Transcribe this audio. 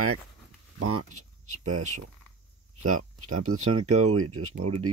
Black box special. So, stop at the Sunoco. We just loaded